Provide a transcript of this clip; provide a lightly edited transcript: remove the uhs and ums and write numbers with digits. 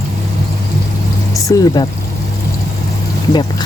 ซื้อแบบ